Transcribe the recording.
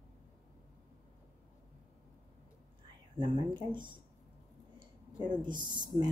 Ayaw naman, guys. Pero this smell.